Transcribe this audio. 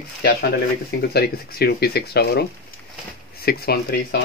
Cash on டெலிவரிக்கு single சாரிக்கு 60 rupees extra வரும். 6137.